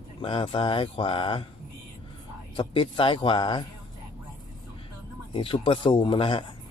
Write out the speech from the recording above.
หน้าซ้ายขวา split ซ้ายขวา นี่ super zoom นะฮะ